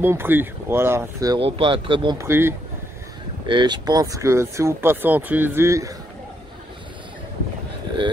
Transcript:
Bon prix, voilà, c'est un repas à très bon prix. Et je pense que si vous passez en Tunisie,